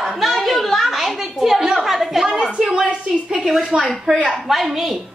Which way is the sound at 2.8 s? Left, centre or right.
Right.